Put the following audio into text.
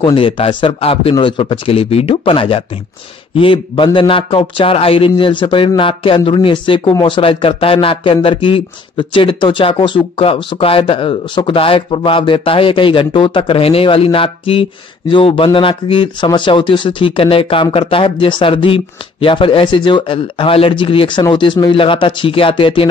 को नहीं देता है। सिर्फ आपके नॉलेज पर्पज के लिए वीडियो बनाए जाते हैं। ये बंद नाक का उपचार आयरन जेल से पहले नाक के अंदरूनी हिस्से को मॉइस्चराइज करता है, नाक के अंदर की जो चिढ़ त्वचा को सुखदायक प्रभाव देता है। ये कई घंटों तक रहने वाली नाक की जो बंद नाक की समस्या होती है उसे ठीक करने का काम करता है। ये सर्दी या फिर ऐसे जो एलर्जिक रिएक्शन होती है इसमें भी लगातार छींके आती रहती है।